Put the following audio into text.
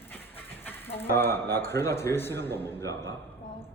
나 그러다 제일 싫은 건 뭔지 알아? 뭐?